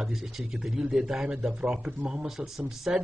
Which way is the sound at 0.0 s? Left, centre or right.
Centre.